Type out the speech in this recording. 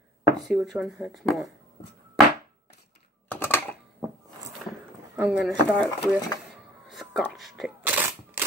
See which one hurts more. I'm gonna start with Scotch tape.